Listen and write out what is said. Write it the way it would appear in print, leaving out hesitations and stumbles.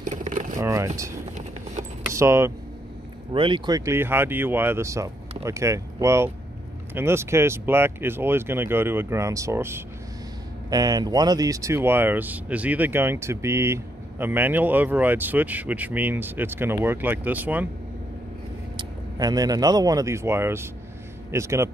All right, so really quickly, how do you wire this up? Okay, well, in this case, black is always going to go to a ground source, and one of these two wires is either going to be a manual override switch, which means it's going to work like this one, and then another one of these wires is going to